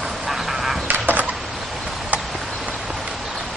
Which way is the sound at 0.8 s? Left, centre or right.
Right.